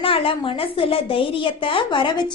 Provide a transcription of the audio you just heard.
அதனால மனசுல தைரியத்தை வர வச்சு.